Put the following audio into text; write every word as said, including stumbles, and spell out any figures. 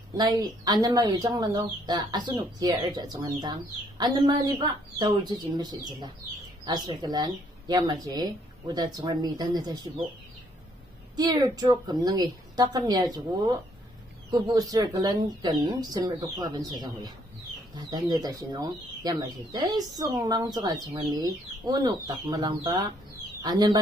Nai anema yujang mano ta asenok tia erja Tsüngrem dang anema aliba taochiji meshitsüla. Aser külen yamaji oda Tsüngremi tanü tashibo tir trok küm nungi taküm ya joko kübu sür külen küm semer tokba bensa jang ya. Ta tanü tashi nung yamaji tesüngmangtsüka Tsüngremi onok dak melangba anema.